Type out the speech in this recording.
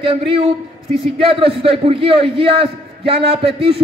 Δεκεμβρίου στη συγκέντρωση στο Υπουργείο Υγείας για να απαιτήσουμε.